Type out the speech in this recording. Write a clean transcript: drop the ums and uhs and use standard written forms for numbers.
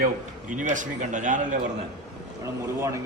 ഇനി വിഷമിക്കണ്ട, ഞാനല്ലേ പറഞ്ഞത്. നിങ്ങളെ മുറിവാണെങ്കിൽ.